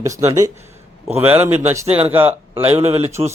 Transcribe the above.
కనిపిస్తుందండి. ఒకవేళ మీరు నచ్చితే కనుక లైవ్లో వెళ్ళి చూసి.